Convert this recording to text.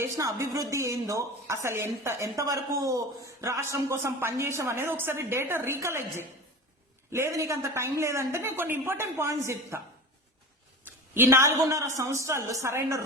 చేసిన అభివృద్ధి ఏందో, అసలు ఎంతవరకు రాష్ట్రం కోసం పనిచేసాం అనేది ఒకసారి డేటా రీకలెక్ట్ చేయి. లేదు నీకు అంత టైం లేదంటే నేను కొన్ని ఇంపార్టెంట్ పాయింట్స్ చెప్తా. ఈ 4.5 సంవత్సరాల్లో సరైన